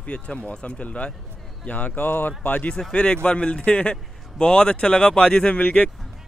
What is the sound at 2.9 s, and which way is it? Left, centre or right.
Speech, left.